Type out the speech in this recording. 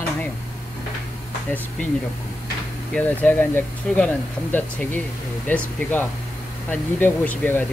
가능해요. 레시피는 이렇고. 그래서 제가 이제 출간한 감자책이 레시피가 한 250여 가지.